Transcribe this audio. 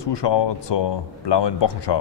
Zuschauer zur Blauen Wochenschau.